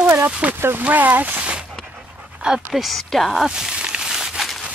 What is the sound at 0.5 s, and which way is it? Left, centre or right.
Speech, right.